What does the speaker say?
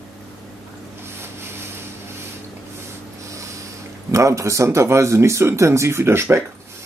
Na, interessanterweise nicht so intensiv wie der Speck.